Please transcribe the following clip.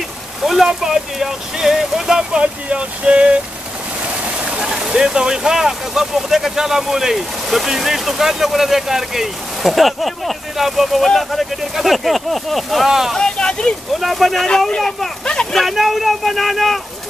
ولامبا چې یخ شي، ولامبا چې یخ شي. دې ته وایي ښه قسم په خدای که چا لامبولی د 25 کال نه ګوره دی کار کوي. دا 3 بجې زه لامبوم، والله خلک یې ډېر قدر کوي. ولامبا نانا، ولامبا نانا، ولامبا نانا.